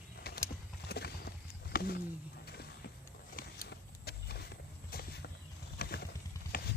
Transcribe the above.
นี่